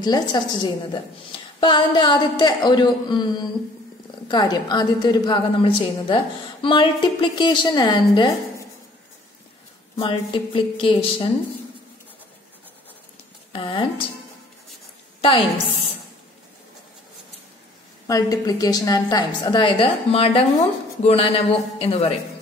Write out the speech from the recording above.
ചർച്ച ചെയ്യുന്നത്. അപ്പൊ അതിന്റെ ആദ്യത്തെ ഒരു കാര്യം, ആദ്യത്തെ ഒരു ഭാഗം നമ്മൾ ചെയ്യുന്നത് multiplication and times. Multiplication and times, അതായത് മടങ്ങും ഗുണനവും എന്ന് പറയും.